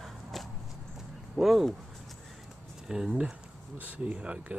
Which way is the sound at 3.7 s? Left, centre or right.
Right.